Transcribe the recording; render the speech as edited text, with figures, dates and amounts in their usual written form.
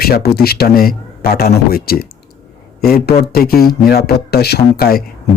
প্রতিষ্ঠানে পাঠানো হয়েছে। এরপর থেকেই নিরাপত্তার শঙ্কায়।